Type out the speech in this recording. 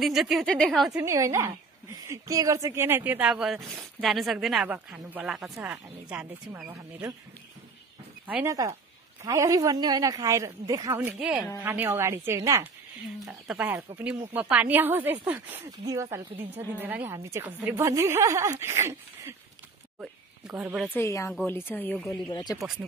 दिन्छ त्यो चाहिँ देखाउँछु नि होइन। के गर्छ के नै त्यो त अब जानु सक्दैन। अब खानु बोलाएको छ, हामी जाँदैछौँ अब हामीहरू होइन त। खाइवरी भन्ने होइन, खाएर देखाउने के खाने अगाडि चाहिँ होइन। तपाईँहरूको पनि मुखमा पानी आओस्, यस्तो दिवसहरूको दिन्छ दिँदैन नि, हामी चाहिँ कसरी भन्ने। घरबाट चाहिँ यहाँ गली छ, यो गलीबाट चाहिँ पस्नु।